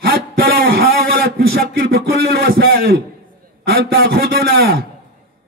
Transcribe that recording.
حتى لو حاولت بكل الوسائل أن تأخذنا.